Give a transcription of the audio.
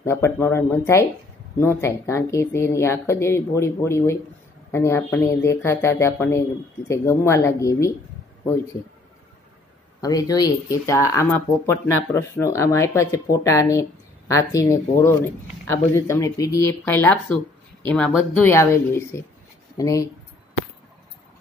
લપટ મારવાનું મન થાય? ન થાય, કારણ કે તેની આંખ જ એવી ભોળી ભોળી હોય અને આપણને દેખાતા જ આપણને તે ગમવા લાગે એવી હોય છે. હવે જોઈએ કે આમાં પોપટના પ્રશ્નો આમાં આપ્યા છે, ફોટાને, હાથીને, ઘોડોને, આ બધું તમને પીડીએફ ફાઇલ આપશું, એમાં બધુંય આવેલું હશે. અને.